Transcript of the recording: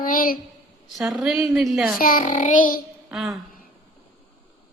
ഷർറിൽ നിന്നില്ല. ഷർറി. ആ.